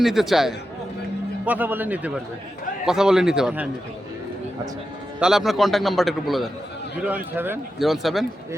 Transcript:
নিতে চায়? কথা বলে নিতে পারবে। কথা বলে নিতে পারবে। হ্যাঁ, নিতে পারবে। আচ্ছা, তাহলে আপনার কন্ট্যাক্ট নাম্বারটা একটু বলে দেন। 017 017।